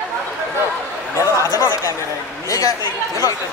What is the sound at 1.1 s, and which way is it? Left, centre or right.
Speech, left.